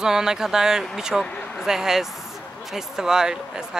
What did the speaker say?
Zamana kadar birçok ZHS, festival vesaire.